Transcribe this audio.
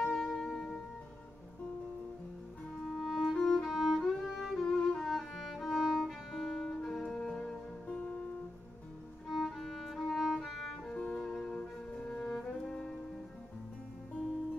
(no speech)